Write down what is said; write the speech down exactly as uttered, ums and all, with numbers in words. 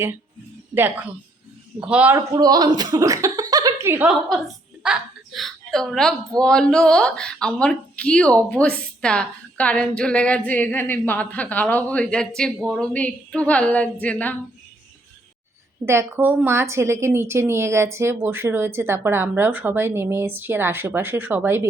দেখো ঘর পুরো অন্ধকার, কি অবস্থা তোমরা বলো, আমার কি অবস্থা। কারেন্ট চলে গেছে এখানে, মাথা খারাপ হয়ে যাচ্ছে গরমে, একটু ভাল লাগছে না। দেখো মা ছেলেকে নিচে নিয়ে গেছে, বসে রয়েছে, তারপর আমরাও সবাই নেমে এসেছি আর আশেপাশে সবাই।